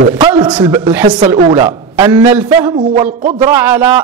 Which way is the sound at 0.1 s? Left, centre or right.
Centre.